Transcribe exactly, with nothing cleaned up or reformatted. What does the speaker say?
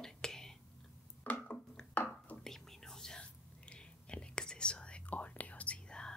Que disminuya el exceso de oleosidad.